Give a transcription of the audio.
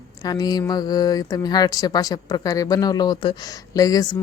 आणि मग इथं मी हार्ट शेप अशा प्रकारे बनवलं होतं लगेच.